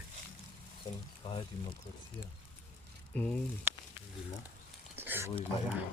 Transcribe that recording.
Dann behalte die mal kurz hier. Nimm die mal. Dann hol ich mal eben.